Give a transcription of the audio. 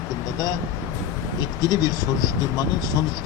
Hakkında da etkili bir soruşturmanın sonuç.